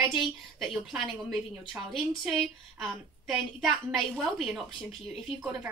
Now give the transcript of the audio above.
That you're planning on moving your child into, then that may well be an option for you if you've got a very